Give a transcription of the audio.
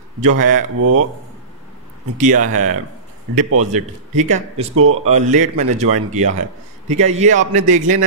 जो है वो किया है डिपॉजिट, ठीक है, इसको लेट मैंने ज्वाइन किया है, ठीक है। ये आपने देख लेना।